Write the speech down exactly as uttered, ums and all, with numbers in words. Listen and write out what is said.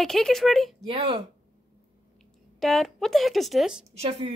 My cake is ready? Yeah. Dad, what the heck is this? Chef.